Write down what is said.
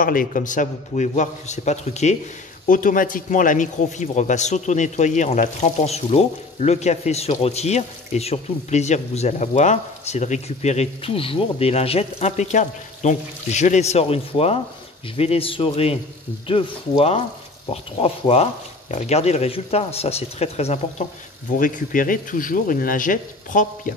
Parler, comme ça vous pouvez voir que c'est pas truqué. Automatiquement, la microfibre va s'auto-nettoyer en la trempant sous l'eau. Le café se retire et surtout le plaisir que vous allez avoir, c'est de récupérer toujours des lingettes impeccables. Donc, je les sors une fois, je vais les essorer deux fois, voire trois fois. Et regardez le résultat, ça c'est très très important. Vous récupérez toujours une lingette propre. Il n'y a